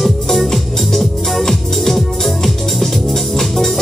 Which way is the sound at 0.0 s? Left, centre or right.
Centre.